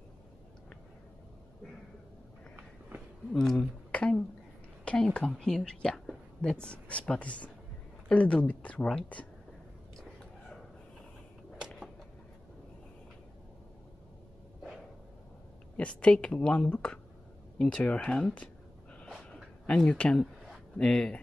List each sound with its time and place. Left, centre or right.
3.3 s speech: centre
15.8 s speech: centre
19.3 s a sound: centre
20.7 s speech: centre